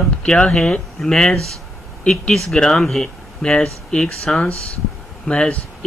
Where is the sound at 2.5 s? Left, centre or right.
Centre.